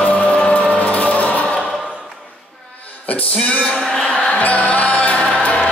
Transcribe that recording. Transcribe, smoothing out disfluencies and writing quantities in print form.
2, 9.